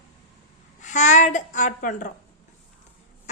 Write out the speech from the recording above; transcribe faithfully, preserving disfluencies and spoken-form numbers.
Had add பண்ணுறோம்.